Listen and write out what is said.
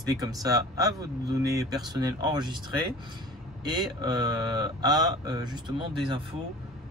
Comme ça à vos données personnelles enregistrées et à justement des infos.